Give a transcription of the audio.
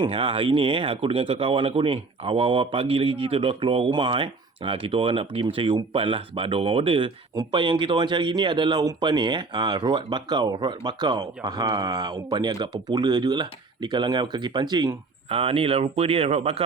Ha, hari ni aku dengan kawan aku ni, awal-awal pagi lagi kita dah keluar rumah. Ha, kita orang nak pergi mencari umpan lah sebab ada orang order. Umpan yang kita orang cari ni adalah umpan ni. Ha, ruat bakau, ruat bakau. Ha, umpan ni agak popular jugalah di kalangan kaki pancing. Ha, ni lah rupa dia ruat bakau.